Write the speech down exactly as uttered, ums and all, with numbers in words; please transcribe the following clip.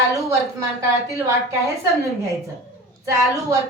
चालू वर्तमान काळातील वाक्य आहे, समजून घ्यायचं. चालू वर्तमान.